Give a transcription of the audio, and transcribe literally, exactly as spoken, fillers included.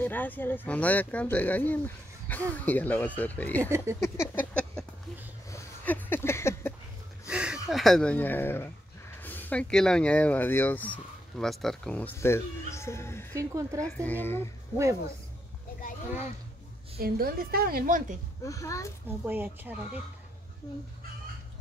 Gracias, les Cuando haya caldo de gallina. Ya la voy a hacer reír. Ay, doña Eva. Tranquila, doña Eva, Dios va a estar con usted. Sí. ¿Qué encontraste, mi amor? Huevos. De gallina. Ah, ¿en dónde estaba? ¿En el monte? Ajá. Los voy a echar ahorita. Mm.